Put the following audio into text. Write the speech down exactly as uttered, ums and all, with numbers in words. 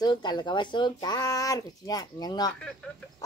ซิงกันแล้วก็ว่าเซิงกันก็สิยากหยังเนาะ